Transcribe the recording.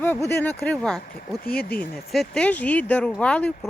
Треба буде накривати. От єдине. Це теж їй дарували в.